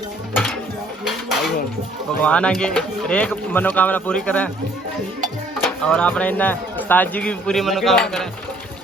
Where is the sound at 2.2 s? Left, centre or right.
Centre.